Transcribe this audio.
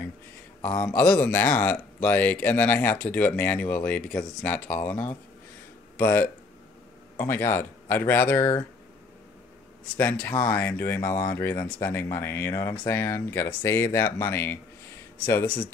Other than that, like, and then I have to do it manually because it's not tall enough. But, oh my God, I'd rather spend time doing my laundry than spending money. You know what I'm saying? You got to save that money. So this is